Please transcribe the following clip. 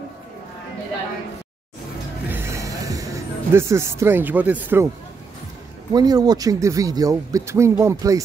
This is strange, but it's true. When you're watching the video, between one place